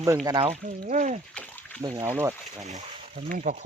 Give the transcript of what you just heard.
เบิ่งกันเอา เอ้ย เบิ่งเอาโลดบัดนี้ มันก็